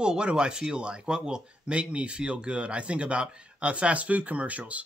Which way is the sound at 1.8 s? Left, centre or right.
Right.